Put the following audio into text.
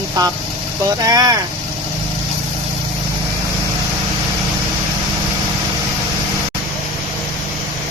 ปรับเปิดแอร์